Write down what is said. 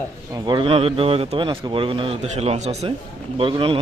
Barguna root ব্যবহার করতে পারেন। আজকে বরগুনার উদ্দেশ্যে লঞ্চ আছে। বরগুনা।